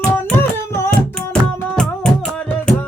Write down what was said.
মনের মতন আমার।